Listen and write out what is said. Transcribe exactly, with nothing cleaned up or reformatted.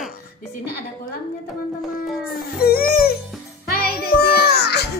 Di sini ada kolamnya teman-teman. Hai Dek Zia.